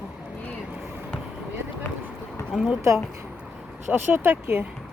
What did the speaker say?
Ні. Я не певна, що тут. А ну так. А що таке?